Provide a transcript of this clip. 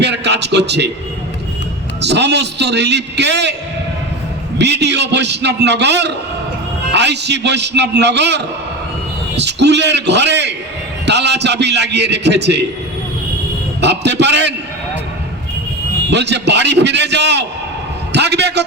কাজ করছে। সমস্ত রিলিফকে বিডিও বৈষ্ণবনগর, আইসি বৈষ্ণবনগর স্কুলের ঘরে তালা চাবি লাগিয়ে রেখেছে। ভাবতে পারেন? বলছে বাড়ি ফিরে যাও, থাকবে।